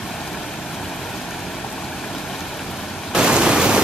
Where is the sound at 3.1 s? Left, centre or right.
Centre.